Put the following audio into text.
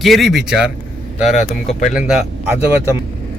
Carry बिचार. तर तुमका पहिल्यांदा आजोबाचा.